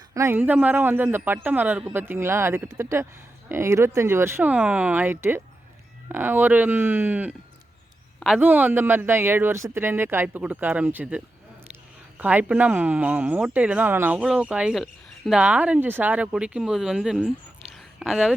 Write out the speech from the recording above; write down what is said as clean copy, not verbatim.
ஆனால் இந்த மரம் வந்து அந்த பட்டை மரம் இருக்குது பார்த்தீங்களா, அது கிட்டத்தட்ட 25 வருஷம் ஆயிட்டு. ஒரு அதுவும் அந்த மாதிரி தான் 7 வருஷத்துலேருந்தே காய்ப்பு கொடுக்க ஆரம்பிச்சுது. காய்ப்புனா மூட்டையில் தான் அள்ளணும், அவ்வளோ காய்கள். இந்த ஆரஞ்சு சாறை குடிக்கும்போது வந்து அதாவது.